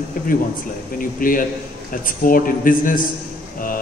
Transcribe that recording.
Everyone's life. When you play at sport, in business,